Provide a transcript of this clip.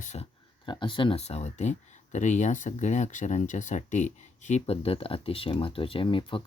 असं, तर असं नसावं ते. तर या सगळ्या अक्षरांच्यासाठी ही पद्धत अतिशय महत्त्वाची आहे. मी फक्त.